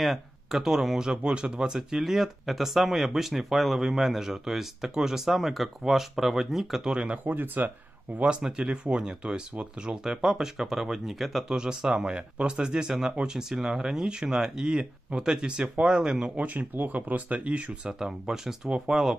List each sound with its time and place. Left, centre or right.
0.0 s speech: centre
7.0 s speech: right
7.3 s speech: right
8.2 s speech: centre
11.4 s speech: centre
16.3 s speech: right
17.9 s speech: centre